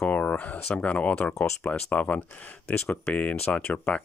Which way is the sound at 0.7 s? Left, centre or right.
Left.